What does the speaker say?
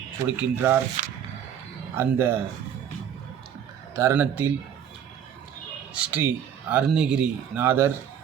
கொடுக்கின்றார். அந்த தருணத்தில் ஸ்ரீ அருணகிரிநாதர்.